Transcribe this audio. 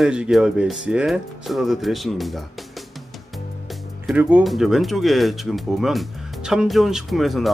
계열 베이스의 샐러드 드레싱입니다. 그리고 이제 왼쪽에 지금 보면 참 좋은 식품에서